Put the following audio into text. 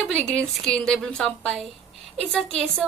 Beli green screen tapi belum sampai. It's okay. So